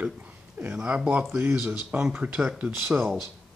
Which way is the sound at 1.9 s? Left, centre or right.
Centre.